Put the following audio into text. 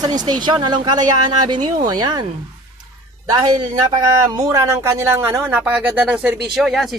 Gasoline station along Kalayaan Avenue. Ayan. Dahil napakamura ng kanilang ano, napakaganda ng serbisyo. Yan, si